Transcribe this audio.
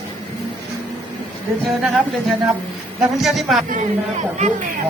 เรียนเชิญนะครับเรียนเชิญนะครับนักท่องเที่ยวที่มานะครับจากบูธ